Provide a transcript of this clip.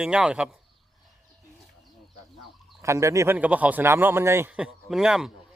เงาเลยครับ คันแบบนี้เพิ่นก็บ่เข้าสนามเนาะมันไง มันงาม